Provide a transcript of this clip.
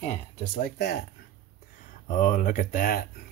Yeah, just like that. Oh, look at that.